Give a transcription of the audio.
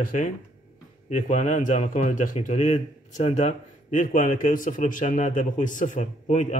دەخەین لێکوانە ئەنجامەکەمان دەخینەوە. لێ چەندە؟ لێکوانەکە سفر پیشان نادا بەخۆی 0 point.